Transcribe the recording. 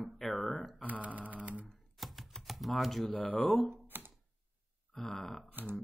Error. Modulo. I'm